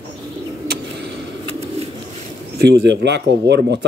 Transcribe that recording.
Fiuse Vlakov ori.